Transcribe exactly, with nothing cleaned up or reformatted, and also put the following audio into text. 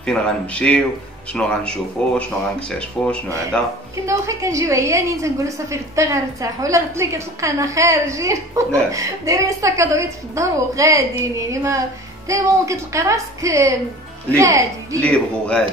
فين غنمشيو، شنو غنشوفو، شنو غنكتشفو، شنو هذا. كنا واخا كنجيو عيانين تنقولوا صافي غدا غنرتاحوا، ولا غدا كتلقانا خارجين دايرين sac à dos في الدار وغاديين، يعني ما tellement كتلقى راسك غادي libre وغادي.